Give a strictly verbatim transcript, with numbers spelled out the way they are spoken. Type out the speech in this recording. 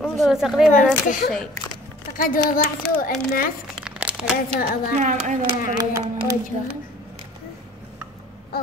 انظروا، تقريبا نفس الشيء. لقد وضعت الماسك، الآن سأضع نعم، أيضا على وجهه.